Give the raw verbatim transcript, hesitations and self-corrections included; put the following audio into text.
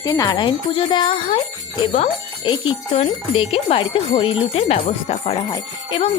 নারায়ণ পুজো দেওয়া হয় এবং এই কীর্তন ডেকে বাড়িতে হরিলুটের ব্যবস্থা করা হয় এবং।